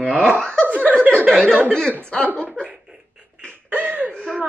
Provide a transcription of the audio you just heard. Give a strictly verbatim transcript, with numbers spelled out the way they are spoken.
Ain't no me Taco Bell. Come